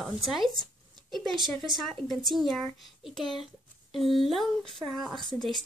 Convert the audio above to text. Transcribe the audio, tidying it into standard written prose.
Een tijd. Ik ben Charissa, ik ben 10 jaar. Ik heb een lang verhaal achter deze.